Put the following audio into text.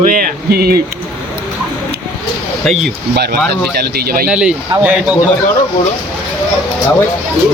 થઈ ગયું. બાર વરસાદ બી ચાલુ થઈ જાય ભાઈ. ફાઇનલી.